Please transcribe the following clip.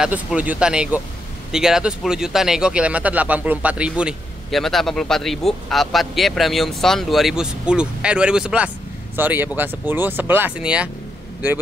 310 juta nego. 310 juta nego, kilometer 84.000 nih. Kilometer 84.000, Alphard G Premium Sound 2010. 2011. Sorry ya, bukan 10, 11 ini ya.